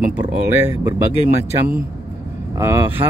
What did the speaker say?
Memperoleh berbagai macam hal.